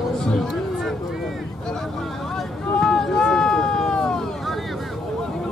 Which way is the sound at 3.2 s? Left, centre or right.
Left.